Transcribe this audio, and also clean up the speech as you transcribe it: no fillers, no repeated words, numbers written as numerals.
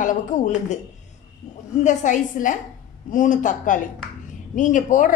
அளவுக்கு உளுந்து, இந்த சைஸில் 3 தக்காளி. நீங்கள் போடுற.